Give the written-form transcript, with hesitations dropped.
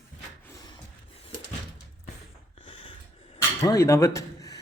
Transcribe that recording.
No i nawet